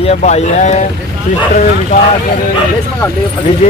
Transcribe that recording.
ये भाई है सिस्टर विकास और विजय।